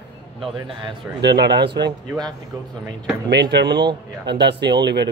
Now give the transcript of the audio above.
No, they're not answering. They're not answering? You have to go to the main terminal. Main terminal? Yeah. And that's the only way to